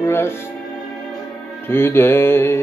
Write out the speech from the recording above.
Rest today.